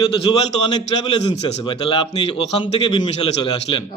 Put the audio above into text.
তো জুবাইল তো অনেক ট্রাভেল এজেন্সি আছে ভাই, তাহলে আপনি ওখান থেকে বিন মিশালে চলে আসলেন?